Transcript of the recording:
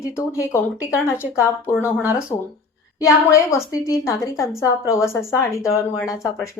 निधीतून हे काँक्रिटीकरणाचे काम पूर्ण होणार असून यामुळे वस्तीतील नागरिकांचा प्रवासाचा आणि दळणवळणाचा प्रश्न.